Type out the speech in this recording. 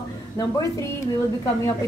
Number three, we will be coming up with